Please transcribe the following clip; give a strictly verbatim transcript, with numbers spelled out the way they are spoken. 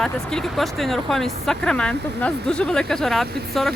Скільки коштує нерухомість в Сакраменто? У нас дуже велика жара, під сорок.